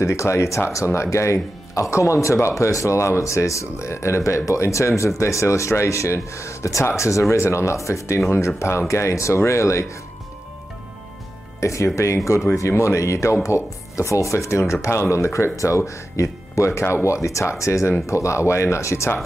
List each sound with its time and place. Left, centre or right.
0.0 s speech: left
11.6 s speech: left